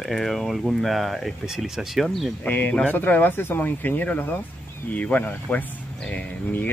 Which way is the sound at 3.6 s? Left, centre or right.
Left.